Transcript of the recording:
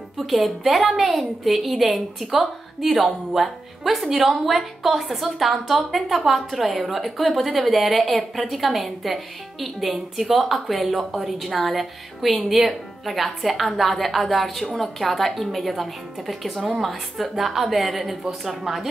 Che è veramente identico di Romwe. Questo di Romwe costa soltanto 34 euro e come potete vedere è praticamente identico a quello originale. Quindi ragazze, andate a darci un'occhiata immediatamente perché sono un must da avere nel vostro armadio.